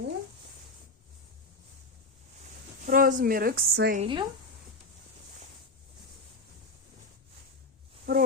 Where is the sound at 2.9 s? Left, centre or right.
Right.